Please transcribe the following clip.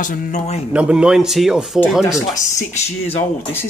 Number 90 of 400. Dude, that's like 6 years old. This